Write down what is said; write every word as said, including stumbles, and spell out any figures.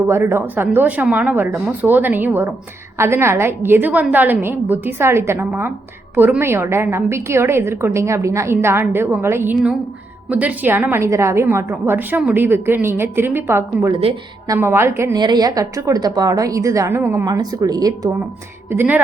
வருடம் சந்தோஷமான வருடமும் சோதனையும் வரும். அதனால் எது வந்தாலுமே புத்திசாலித்தனமாக, பொறுமையோட, நம்பிக்கையோடு எதிர்கொண்டீங்க அப்படின்னா இந்த ஆண்டு உங்களை இன்னும் முதிர்ச்சியான மனிதராகவே மாற்றும். வருஷம் முடிவுக்கு நீங்கள் திரும்பி பார்க்கும் பொழுது நம்ம வாழ்க்கை நிறையா கற்றுக் கொடுத்த பாடம் இதுதான் உங்கள் மனசுக்குள்ளேயே தோணும். மிதுன.